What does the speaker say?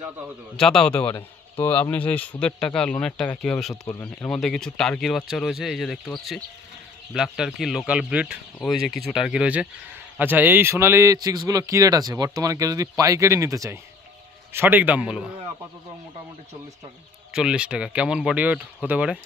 যাতা হতে পারে। তো আপনি সেই সুদের টাকা, লোনের টাকা কীভাবে শোধ করবেন? এর মধ্যে কিছু টার্কির বাচ্চা রয়েছে, এই যে দেখতে পাচ্ছি black turkey, local breed, ওই যে কিছু টার্কি রয়েছে। আচ্ছা, এই সোনালি চিক্সগুলো কী রেট আছে বর্তমানে? কেউ যদি পাইকারি নিতে চায় সঠিক দাম বলবো। আপাতত মোটামুটি 40 টাকা। 40 টাকা। কেমন বডি ওয়েট হতে পারে?